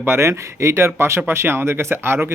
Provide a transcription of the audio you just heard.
পারেন। এইটার পাশাপাশি আমাদের কাছে আরও।